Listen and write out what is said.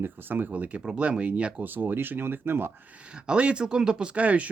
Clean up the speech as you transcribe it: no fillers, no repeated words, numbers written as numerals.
Них самих великі проблеми і ніякого свого рішення у них нема. Але я цілком допускаю, що.